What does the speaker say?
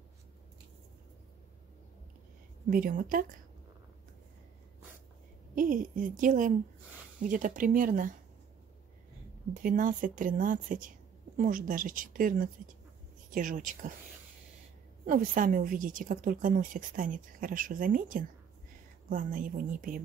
Берем вот так и сделаем где-то примерно 12-13, может даже 14 стежочков. Но вы сами увидите, как только носик станет хорошо заметен, главное его не переборщить.